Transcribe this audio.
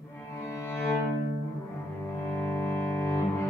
(no speech)